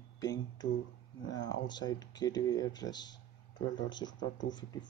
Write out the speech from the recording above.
ping to outside gateway address 12.0.254.